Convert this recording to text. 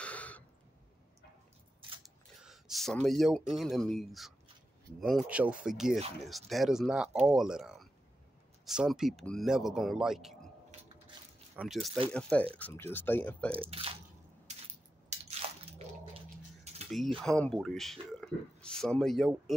Some of your enemies want your forgiveness. That is not all of them. Some people never going to like you. I'm just stating facts. I'm just stating facts. Be humble this year. Some of your